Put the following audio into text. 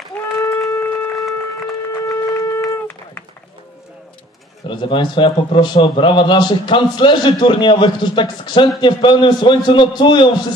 Drodzy Państwo, ja poproszę o brawa dla naszych kanclerzy turniejowych, którzy tak skrzętnie w pełnym słońcu notują wszystkie.